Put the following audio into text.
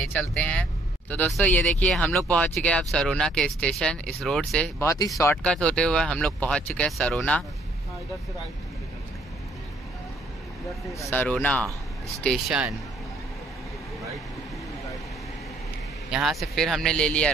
चलते हैं। तो दोस्तों ये देखिए हम लोग पहुंच चुके हैं अब सरोना के स्टेशन। इस रोड से बहुत ही शॉर्टकट होते हुए हम लोग पहुंच चुके हैं सरोना। हाँ, इधर से राइट, सरोना स्टेशन। यहाँ से फिर हमने ले लिया।